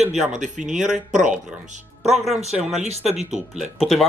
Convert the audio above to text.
Andiamo a definire programs. Programs è una lista di tuple. Potevamo